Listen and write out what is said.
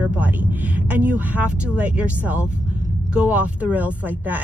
Your body. And you have to let yourself go off the rails like that.